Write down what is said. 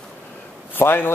Finally,